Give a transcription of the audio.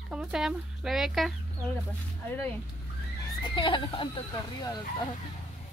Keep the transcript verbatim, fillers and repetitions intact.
¿Cómo se llama? Rebeca. Ahorita pues, ahorita bien. Es que ya levanto arriba los ojos.